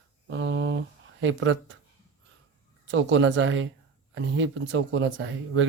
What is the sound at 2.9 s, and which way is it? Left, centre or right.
Speech, right.